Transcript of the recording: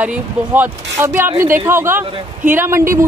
बहुत। अभी आपने देखा होगा हीरा मंडी।